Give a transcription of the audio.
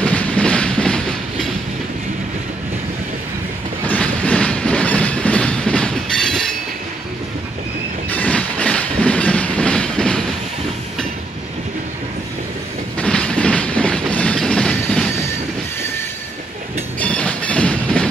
(no speech)